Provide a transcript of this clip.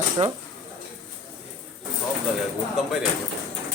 সব জায়গায় দাম বাইরে।